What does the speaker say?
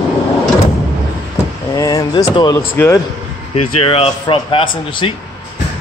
And this door looks good. Here's your front passenger seat.